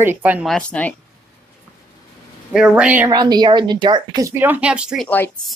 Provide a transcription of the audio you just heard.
Pretty fun last night. We were running around the yard in the dark because we don't have street lights.